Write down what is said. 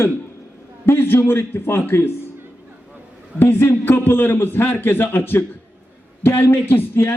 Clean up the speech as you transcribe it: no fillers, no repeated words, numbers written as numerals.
Biz Cumhur İttifakıyız. Bizim kapılarımız herkese açık. Gelmek isteyen